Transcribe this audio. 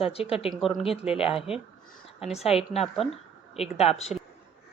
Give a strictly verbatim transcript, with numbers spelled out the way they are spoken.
Cutting करून घेतलेले आहे आणि साईडनं आपण एक दाब शिलाई.